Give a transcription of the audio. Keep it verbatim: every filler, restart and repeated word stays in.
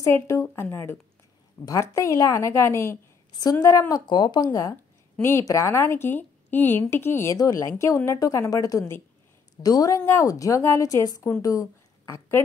సేట్టు అన్నాడు. భర్త ఇలా అనగానే సుందరమ్మ కోపంగా, నీ ప్రాణానికి ఈ ఇంటికి ఏదో లంకె ఉన్నట్టు కనబడుతుంది. దూరంగా ఉద్యోగాలు చేసుకుంటూ అక్కడి